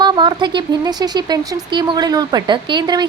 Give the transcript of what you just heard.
വാർദ്ധക്യ ഭിന്നശേഷി പെൻഷൻ സ്കീമുകളിൽ ഉൾപ്പെട്ട് കേന്ദ്രവിഹിത.